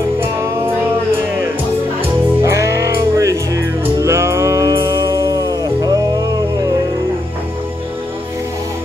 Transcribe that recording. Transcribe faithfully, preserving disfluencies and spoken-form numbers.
Falling. I wish you love.